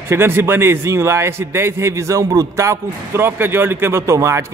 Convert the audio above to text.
Chegando esse banezinho lá, S10 revisão brutal com troca de óleo de câmbio automático.